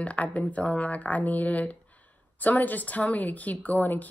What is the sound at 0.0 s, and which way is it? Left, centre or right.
A woman's voice, left.